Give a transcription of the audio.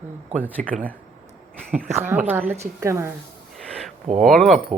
கொஞ்சம் சிக்கனு. சாம்பாரில் சிக்கனா? போடலாம்.